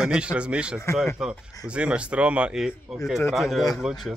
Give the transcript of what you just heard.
Niš razmišljati, to je to. Uzimaš Stroma i ok, Franjo je odlučio.